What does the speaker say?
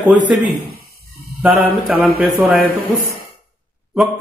कोई से भी धारा में चालान पेश हो रहा है तो उस वक्त।